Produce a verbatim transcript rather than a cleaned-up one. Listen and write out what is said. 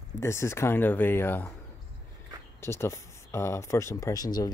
This is kind of a uh, just a uh, first impressions of